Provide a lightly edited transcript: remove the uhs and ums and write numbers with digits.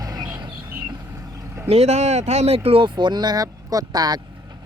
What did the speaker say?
นี่ถ้าไม่กลัวฝนนะครับ ก็ตาก